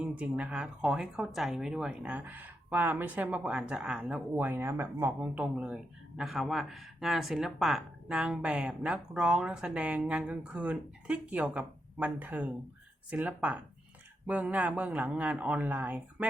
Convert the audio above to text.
จริง ๆนะคะ ขอให้เข้าใจไว้ด้วยนะ ว่าไม่ใช่ว่าผู้อ่านจะอ่านแล้วอวยนะ แบบบอกตรงๆเลยนะคะ ว่างานศิลปะนางแบบนักร้องนักแสดงงานกลางคืนที่เกี่ยวกับบันเทิง ศิลปะ เบื้องหน้าเบื้องหลังงานออนไลน์แม่